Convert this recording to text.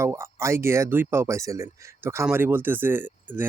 আইগে দুই পাও পাইছিলেন। তো খামারি বলতেছে যে।